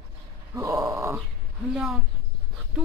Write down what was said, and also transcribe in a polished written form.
О, гля, хто?